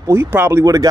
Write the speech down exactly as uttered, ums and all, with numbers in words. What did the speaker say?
He probably would have got.